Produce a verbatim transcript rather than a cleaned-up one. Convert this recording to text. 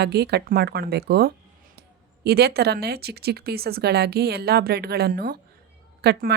ಆಗಿ ಕಟ್ ಮಾಡ್ಕೊಳ್ಬೇಕು. ಇದೇ ಥರನೇ ಚಿಕ್ಕ ಚಿಕ್ಕ ಪೀಸಸ್ಗಳಾಗಿ ಎಲ್ಲ ಬ್ರೆಡ್ಗಳನ್ನು ಕಟ್.